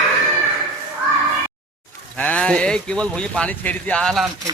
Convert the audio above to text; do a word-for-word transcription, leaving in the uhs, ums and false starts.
হ্যাঁ, এই কেবল ভুঁই পানি ছেড়ে দিয়ে আসলাম।